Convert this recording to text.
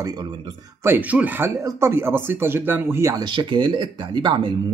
الويندوز. طيب شو الحل؟ الطريقة بسيطة جدا وهي على الشكل التالي. بعمل.